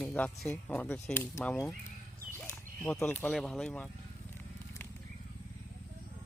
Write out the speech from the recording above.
যাচ্ছে আমাদের সেই মামু, বোতল কলে ভালোই মাছ।